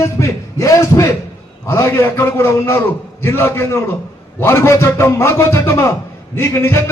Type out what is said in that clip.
ASP అలాగే అక్కడ కూడా ఉన్నారు జిల్లా కేంద్రంలో. వారికో చట్టం, మాకో చట్టమా? నీకు నిజంగా.